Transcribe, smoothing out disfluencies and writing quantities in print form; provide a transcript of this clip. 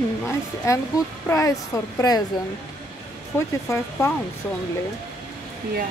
Nice and good price for present. 45 pounds only. Yeah.